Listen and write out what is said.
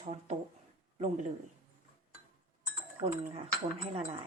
ช้อนโต๊ะลงไปเลย คนค่ะ คนให้ละลาย